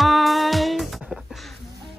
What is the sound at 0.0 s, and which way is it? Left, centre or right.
Music, centre.